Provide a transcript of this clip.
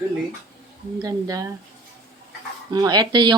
Ang ganda. Oh, ito yung